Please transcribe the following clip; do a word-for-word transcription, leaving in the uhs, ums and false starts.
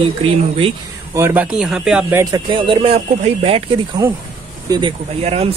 Cream हो गई। और बाकी यहाँ पे आप बैठ सकते हैं। अगर मैं आपको भाई बैठ के दिखाऊं तो देखो भाई आराम से।